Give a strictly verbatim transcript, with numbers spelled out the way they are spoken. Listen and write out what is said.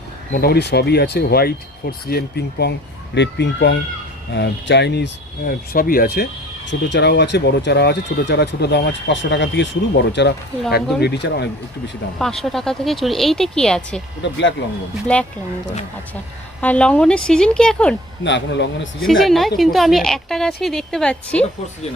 মোটামুটি সবই আছে, white, four season, ping pong, red ping pong, Chinese সবই আছে। ছোট চারাও আছে, বড় চারা আছে। ছোট চারা ছোট দাম আছে পাঁচশো টাকা থেকে শুরু, বড় চারা একদম রেডি চারা অনেক একটু বেশি দাম। পাঁচশো টাকা থেকে চুরি। এইটা কি আছে? ওটা ব্ল্যাক লঙ্গন। ব্ল্যাক লঙ্গন, আচ্ছা। আর লঙ্গনের সিজন কি এখন? না, কোনো লঙ্গনের সিজন সিজন নয়, কিন্তু আমি একটা গাছেই দেখতে পাচ্ছি। Four season.